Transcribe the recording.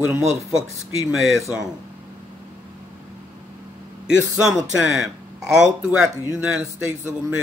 With a motherfucking ski mask on. It's summertime all throughout the United States of America.